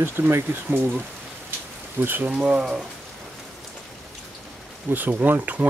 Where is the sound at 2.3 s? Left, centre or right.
Centre.